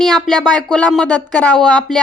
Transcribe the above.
आपल्या बायकोला मदत करावं, आपल्या.